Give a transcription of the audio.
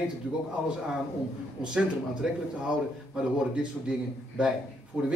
Natuurlijk ook alles aan om ons centrum aantrekkelijk te houden, maar daar horen dit soort dingen bij. Voor de